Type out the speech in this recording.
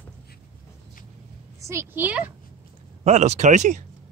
Seat here. That looks cozy.